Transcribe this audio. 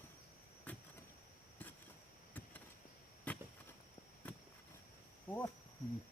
โอ้ย